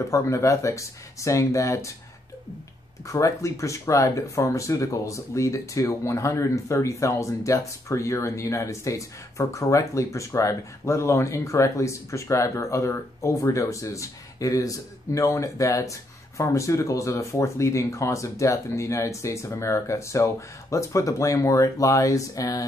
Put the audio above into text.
Department of Ethics saying that correctly prescribed pharmaceuticals lead to 130,000 deaths per year in the United States for correctly prescribed, let alone incorrectly prescribed or other overdoses. It is known that pharmaceuticals are the fourth leading cause of death in the United States of America. So let's put the blame where it lies and